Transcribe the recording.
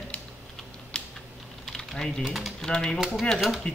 id. 그 다음에 이거 꼭 해야죠.